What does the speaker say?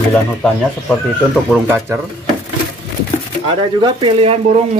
Pilihan hutannya seperti itu untuk burung kacer. Ada juga pilihan burung.